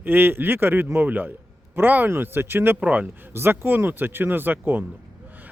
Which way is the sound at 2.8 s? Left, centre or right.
Right.